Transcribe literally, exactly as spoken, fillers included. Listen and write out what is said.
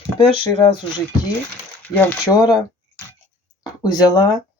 Перший раз у житті я вчора взяла.